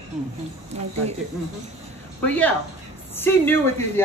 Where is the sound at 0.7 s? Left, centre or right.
Centre.